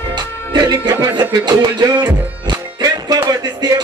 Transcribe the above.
Tell the campus if you cool down. Tell poverty stay.